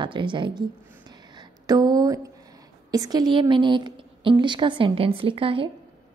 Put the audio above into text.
रह जाएगी। तो इसके लिए मैंने एक इंग्लिश का सेंटेंस लिखा है।